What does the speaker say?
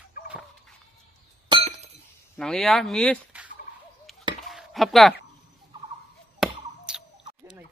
Nangliya, miss. Hapka.